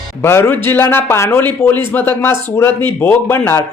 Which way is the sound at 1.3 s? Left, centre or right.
Left.